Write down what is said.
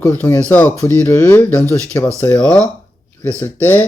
그걸 통해서 구리를 연소시켜 봤어요. 그랬을 때.